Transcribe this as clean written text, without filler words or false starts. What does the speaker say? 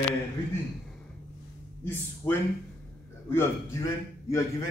Reading is when you are given.